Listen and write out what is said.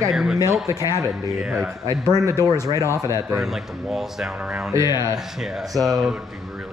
I'd melt the cabin, dude. Yeah. Like, I'd burn the doors right off of that thing. Burn like the walls down around it. Yeah. Yeah. So it would be really.